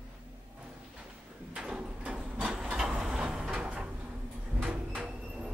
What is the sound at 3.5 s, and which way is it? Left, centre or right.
Cupboard open or close, right.